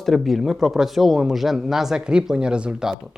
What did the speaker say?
Біль ми пропрацьовуємо вже на закріплення результату.